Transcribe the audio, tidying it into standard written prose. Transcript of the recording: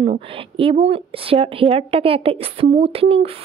এবং হেয়ারটাকে একটা স্মুথনিং।